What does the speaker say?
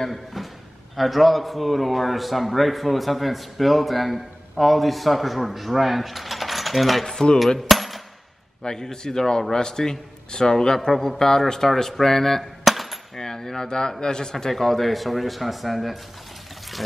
Hydraulic fluid or some brake fluid, something spilled, and all these suckers were drenched in like fluid. Like you can see, they're all rusty. So we got purple powder, started spraying it, and you know that's just gonna take all day. So we're just gonna send it.